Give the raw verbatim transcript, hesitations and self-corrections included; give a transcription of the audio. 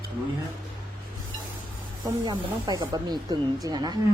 ลุยฮะ ต้มยำมันต้องไปกับบะหมี่กึ่งจริงอะนะ